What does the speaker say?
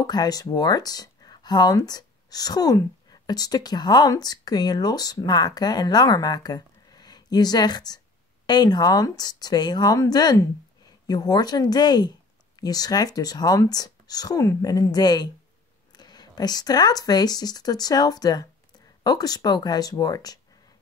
Spookhuiswoord, hand, schoen. Het stukje hand kun je losmaken en langer maken. Je zegt één hand, twee handen. Je hoort een D. Je schrijft dus hand, schoen met een D. Bij straatfeest is dat hetzelfde. Ook een spookhuiswoord.